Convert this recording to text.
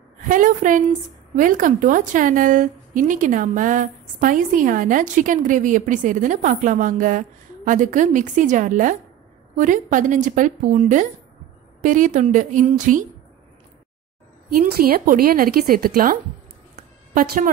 Hello friends, welcome to our channel. இன்றைக்கி நாம் ஸ்பைசியான chicken gravy எப்படி செய்கிறதுன்னு பார்க்கலாம் வாங்க. அதுக்கு மிக்சி ஜாரில் ஒரு 15 பல் பூண்டு, பெரிய துண்டு இஞ்சியை பொடியை நறுக்கி சேர்த்துக்கலாம். பச்சை